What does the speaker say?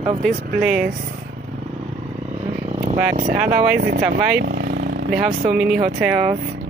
Of this place. But otherwise it's a vibe. They have so many hotels.